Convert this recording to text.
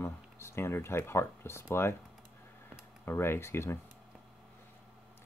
Standard type HART display. Array, excuse me.